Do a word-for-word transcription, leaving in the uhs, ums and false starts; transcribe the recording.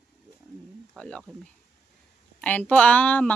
Kala ko may- Ayan po ah,